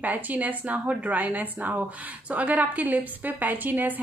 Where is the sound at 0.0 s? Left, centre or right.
Right.